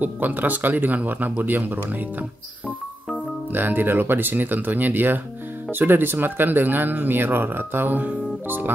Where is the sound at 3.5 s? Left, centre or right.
Right.